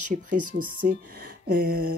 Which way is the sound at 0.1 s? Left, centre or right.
Right.